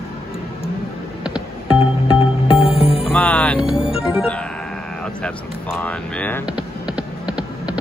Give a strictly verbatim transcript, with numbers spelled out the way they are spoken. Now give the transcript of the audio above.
Come on. Ah, let's have some fun, man.